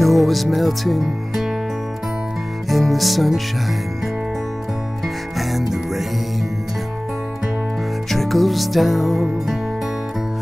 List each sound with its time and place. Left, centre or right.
0.0 s speech: centre
2.7 s speech: centre
5.0 s music: centre
8.1 s music: centre